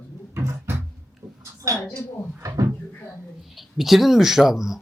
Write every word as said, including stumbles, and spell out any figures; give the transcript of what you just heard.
Sadece bu. Bitirdin mi Büşra bunu?